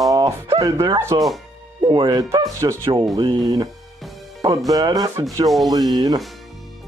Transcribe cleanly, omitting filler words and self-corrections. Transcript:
Off. Hey, there's a... Wait, that's just Jolene. But that isn't Jolene.